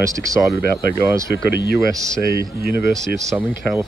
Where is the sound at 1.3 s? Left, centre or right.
Left.